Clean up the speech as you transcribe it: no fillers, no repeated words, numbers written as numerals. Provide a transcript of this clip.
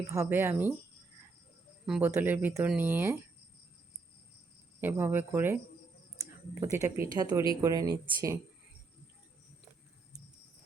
এভাবে আমি বোতলের ভিতর নিয়ে এভাবে করে প্রতিটা পিঠা তৈরি করে নিচ্ছি।